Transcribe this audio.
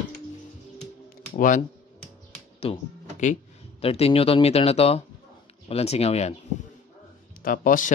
1, 2. Okay? 13 Newton meter na to. Walang singaw yan. Tapos,